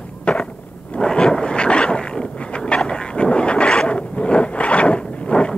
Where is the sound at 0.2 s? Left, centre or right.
Left.